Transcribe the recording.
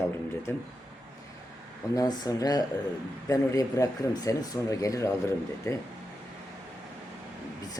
Yavrum dedim. Ondan sonra ben oraya bırakırım seni, sonra gelir alırım dedi. Bir